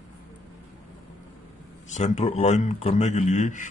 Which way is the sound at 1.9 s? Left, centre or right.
Left.